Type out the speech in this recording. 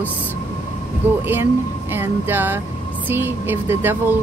Go in and see if the devil